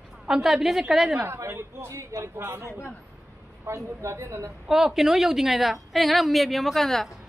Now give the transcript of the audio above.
ꯑꯝꯇꯥ ꯚꯤꯂꯦꯖꯁꯦ ꯀꯗꯥꯏꯗꯅꯣ? ꯑꯣ, ꯀꯩꯅꯣ ꯌꯧꯗ꯭ꯔꯤꯉꯩꯗ ꯑꯩꯅ ꯉꯔꯥꯡ ꯃꯦꯞ ꯌꯦꯡꯕ ꯀꯥꯟꯗ।